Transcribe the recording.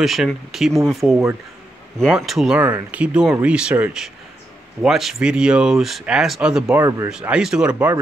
Pushing, keep moving forward, want to learn, keep doing research, watch videos, ask other barbers. I used to go to barber